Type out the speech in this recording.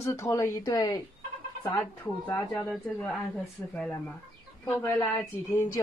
是拖了一对土杂交的这个安格斯回来吗？拖回来几天就。